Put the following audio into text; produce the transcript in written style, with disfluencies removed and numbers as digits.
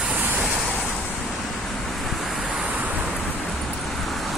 (no speech)